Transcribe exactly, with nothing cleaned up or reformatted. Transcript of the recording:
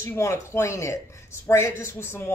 You want to clean it. Spray it just with some water.